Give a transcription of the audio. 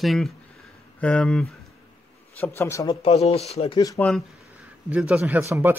Sometimes are not puzzles like this one. It doesn't have some battery.